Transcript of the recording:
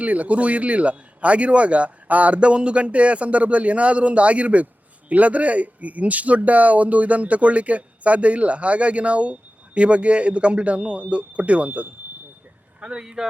ಇರಲಿಲ್ಲ, ಕುರು ಇರಲಿಲ್ಲ. ಹಾಗಿರುವಾಗ ಆ ಅರ್ಧ ಒಂದು ಗಂಟೆಯ ಸಂದರ್ಭದಲ್ಲಿ ಏನಾದರೂ ಒಂದು ಆಗಿರಬೇಕು, ಇಲ್ಲದ್ರೆ ಇಷ್ಟು ದೊಡ್ಡ ಒಂದು ಇದನ್ನು ತಗೊಳ್ಳಿಕ್ಕೆ ಸಾಧ್ಯ ಇಲ್ಲ. ಹಾಗಾಗಿ ನಾವು ಈ ಬಗ್ಗೆ ಇದು ಕಂಪ್ಲೀಟ್ ಅನ್ನು ಒಂದು ಕೊಟ್ಟಿರುವಂಥದ್ದು. ಅಂದ್ರೆ ಈಗ.